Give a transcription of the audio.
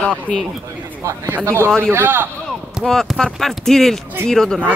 Qui a Ligorio che può far partire il tiro Donati.